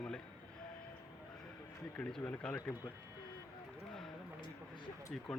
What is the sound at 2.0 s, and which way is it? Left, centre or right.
Speech, centre.